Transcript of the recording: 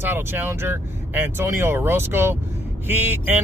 Title challenger, Antonio Orozco. He and